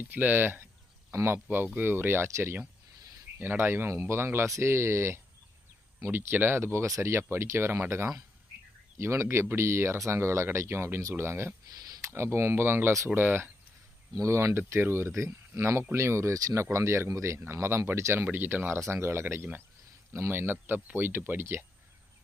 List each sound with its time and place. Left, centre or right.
0.0 s speech: right
13.1 s speech: right
16.7 s speech: right